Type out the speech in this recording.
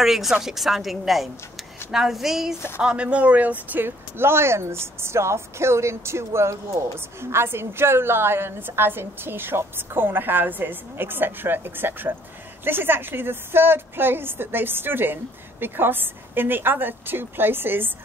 Very exotic sounding name. Now these are memorials to Lyons staff killed in two world wars, as in Joe Lyons, as in tea shops, corner houses, etc., etc. This is actually the third place that they've stood in, because in the other two places